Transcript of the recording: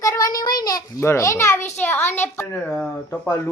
કરવાની હોય ને એના વિશે અને ટપાલ.